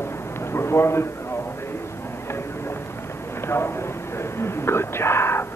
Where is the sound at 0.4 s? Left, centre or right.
Left.